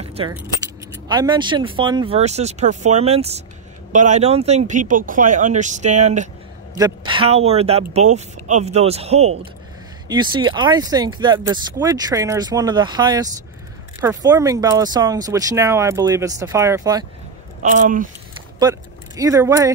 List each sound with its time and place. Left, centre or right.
0.1 s speech: centre
17.6 s speech: right
18.6 s speech: centre